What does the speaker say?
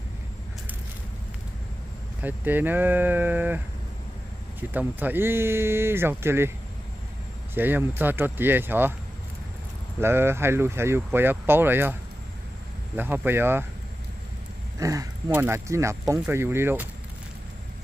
Thái tê nữa chỉ tao một thằng ít rau kia đi sẽ một thằng cho tiền hả lỡ hai lù sẽ yêu bây giờ bao rồi hả lỡ họ bây giờ mua nà chi nà bông cho yêu đi lộ.